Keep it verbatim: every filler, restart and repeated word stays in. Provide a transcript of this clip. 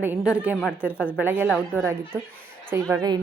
Indoor game ಆಡ್ತಾರೆ. First ಬೆಳಗ್ಗೆ ಎಲ್ಲ ಔಟ್ಡೋರ್ ಆಗಿತ್ತು. ಸೊ ಇವಾಗ.